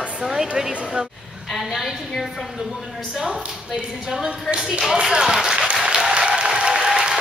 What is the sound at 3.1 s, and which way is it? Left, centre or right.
A woman's voice, centre.